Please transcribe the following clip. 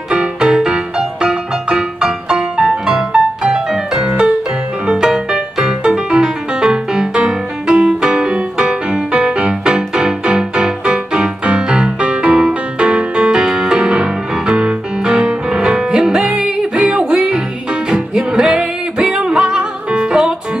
It may be a week, it may be a month or two.